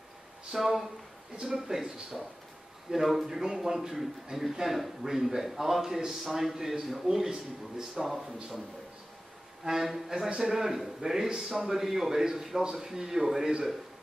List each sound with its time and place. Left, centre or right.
0.5 s a man's voice: centre
9.7 s a man's voice: centre
10.1 s a man's voice: centre